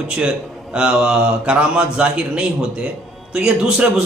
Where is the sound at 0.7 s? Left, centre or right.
Centre.